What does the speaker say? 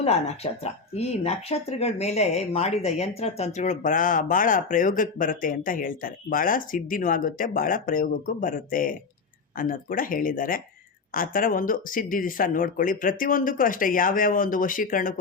ಮೂಲ ನಕ್ಷತ್ರ. ಈ ನಕ್ಷತ್ರಗಳ ಮೇಲೆ ಮಾಡಿದ ಯಂತ್ರತಂತ್ರಗಳು ಭಾಳ ಪ್ರಯೋಗಕ್ಕೆ ಬರುತ್ತೆ ಅಂತ ಹೇಳ್ತಾರೆ. ಭಾಳ ಸಿದ್ಧಿನೂ ಆಗುತ್ತೆ, ಭಾಳ ಪ್ರಯೋಗಕ್ಕೂ ಬರುತ್ತೆ ಅನ್ನೋದು ಕೂಡ ಹೇಳಿದ್ದಾರೆ. ಆ ಥರ ಒಂದು ಸಿದ್ಧಿ ದಿವಸ ನೋಡ್ಕೊಳ್ಳಿ. ಪ್ರತಿಯೊಂದಕ್ಕೂ ಅಷ್ಟೇ, ಯಾವ್ಯಾವ ಒಂದು ವಶೀಕರಣಕ್ಕೂ.